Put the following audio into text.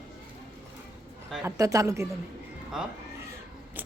काय? आता चालू केलं मी. हा.